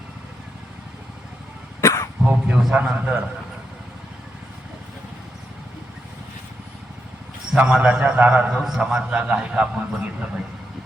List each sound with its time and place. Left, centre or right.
1.8 s cough: left
2.2 s a man's voice: centre
7.5 s a man's voice: centre